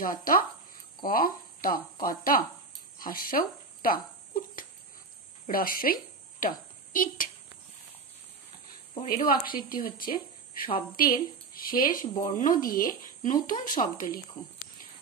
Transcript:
যত, ক ত কত, হস্য ট উঠ, রস্বই ট ইট। পরের ওয়ার্কশিটটি হচ্ছে শব্দের শেষ বর্ণ দিয়ে নতুন শব্দ লেখো।